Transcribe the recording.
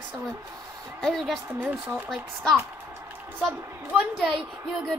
I suggest the moonsault. Like, stop. So one day you're gonna.